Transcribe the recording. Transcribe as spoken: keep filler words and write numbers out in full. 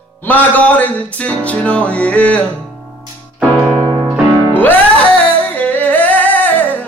My God is intentional, yeah. Well, yeah.